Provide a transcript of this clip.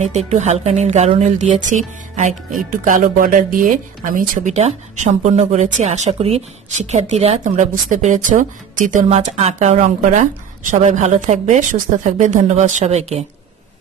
একটু হালকা নীল, গাঢ় নীল দিয়েছি, আর একটু কালো বর্ডার দিয়ে আমি ছবিটা সম্পূর্ণ করেছি। আশা করি শিক্ষার্থীরা তোমরা বুঝতে পেরেছো চিতল মাছ আঁকা ও রং করা। সবাই ভালো থাকবে, সুস্থ থাকবে। ধন্যবাদ সবাইকে।